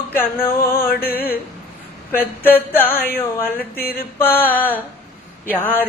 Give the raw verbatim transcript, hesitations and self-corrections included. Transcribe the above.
கனவோடு பெத்த தாயும் வளர்த்திருப்பா. யார்?